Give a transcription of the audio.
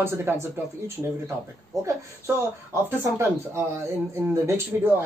The concept of each and every topic. Okay, so after some times in the next video.